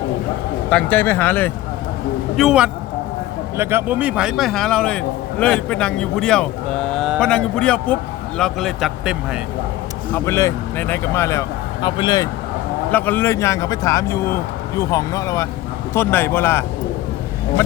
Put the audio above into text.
ตั้งใจไปหาเลย อยู่วัด แล้วก็บ่มีไผไปหาเราเลย เลยไปนั่งอยู่ผู้เดียว พอนั่งอยู่ผู้เดียวปุ๊บ เราก็เลยจัดเต็มให้ เอาไปเลยไหนๆก็มาแล้ว เอาไปเลย เราก็เลยย่างเขาไปถามอยู่ห้องเนาะเราว่าทนได้บ่ล่ะ มัน